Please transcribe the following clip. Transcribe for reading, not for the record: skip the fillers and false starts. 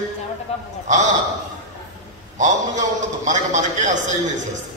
మామూలుగా ఉండదు, మనకే అసహ్యం వేసేస్తుంది.